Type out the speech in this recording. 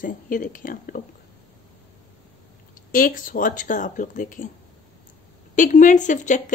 ये देखें आप लोग, एक स्वॉच का आप लोग देखें, पिगमेंट सिर्फ चेक।